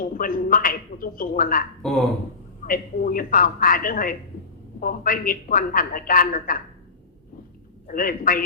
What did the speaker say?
เพิ่นมาให้ผู้สูงๆ นั่นล่ะ โอ้ ให้ปู่อย่าฟ้าวผ่าเด้อ ให้ผมไปวิทย์ก่อนท่านอาจารย์นะจ๊ะ ก็เลยไป